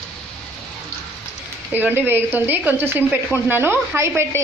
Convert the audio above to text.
ఇదిగోండి వేగుతుంది. కొంచెం సిమ్ పెట్టుకుంటున్నాను. హై పెట్టి.